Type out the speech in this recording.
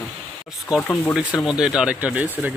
Cotton বুটিক্সের মধ্যে এটা আরেকটা ড্রেস, এটা।